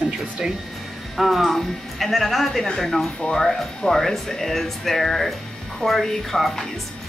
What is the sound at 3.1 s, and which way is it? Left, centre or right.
Speech, centre.